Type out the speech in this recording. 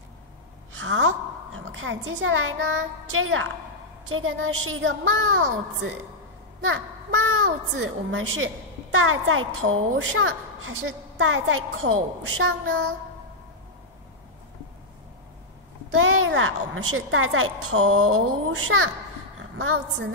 好，那我们看接下来呢，这个呢是一个帽子。那帽子我们是戴在头上还是戴在口上呢？对了，我们是戴在头上啊。帽子。